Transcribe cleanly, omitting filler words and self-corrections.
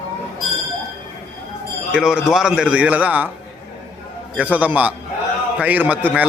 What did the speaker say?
இதில் ஒரு துவாரம் தருது. இதில் தான் யசோதம்மா தயிர் மத்து மேலே.